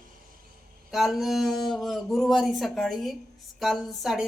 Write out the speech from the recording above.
काल गुरुवारी सकाळी काल.